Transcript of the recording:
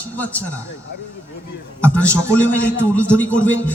আশীর্বাদ ছাড়া আপনারা সকলে মিলে একটু উলুধ্বনি করবেন।